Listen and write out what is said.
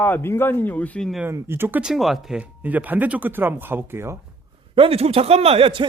민간인이 올 수 있는 이쪽 끝인 것 같아. 이제 반대쪽 끝으로 한번 가볼게요. 야, 근데 지금 잠깐만. 야, 쟤.